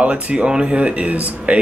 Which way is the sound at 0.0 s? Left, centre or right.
Right.